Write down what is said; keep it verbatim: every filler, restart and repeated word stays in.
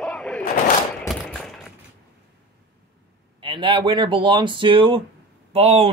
And that winner belongs to Bone.